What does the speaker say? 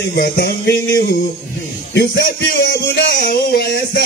منه يسبح أبناءه.